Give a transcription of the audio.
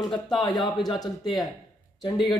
कोलकाता यहाँ पे जा चलते हैं, चंडीगढ़।